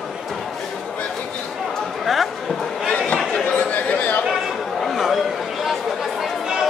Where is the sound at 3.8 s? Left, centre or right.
Left.